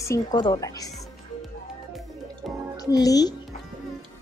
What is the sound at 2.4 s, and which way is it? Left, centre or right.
Music, centre.